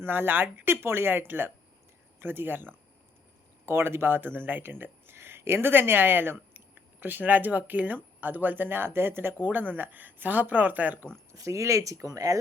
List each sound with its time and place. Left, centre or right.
0.0 s speech: right
11.3 s speech: right